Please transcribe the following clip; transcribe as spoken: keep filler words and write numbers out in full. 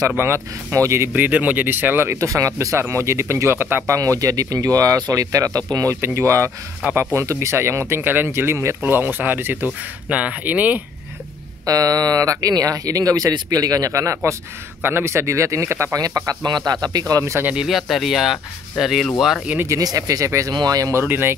Banget, mau jadi breeder, mau jadi seller itu sangat besar, mau jadi penjual ketapang, mau jadi penjual soliter, ataupun mau penjual apapun itu bisa. Yang penting kalian jeli melihat peluang usaha di situ. Nah, ini eh, rak ini ah, ini nggak bisa di-spill ikannya karena kos, karena bisa dilihat ini ketapangnya pekat banget ah. Tapi kalau misalnya dilihat dari ya dari luar, ini jenis F C C P semua yang baru dinaik.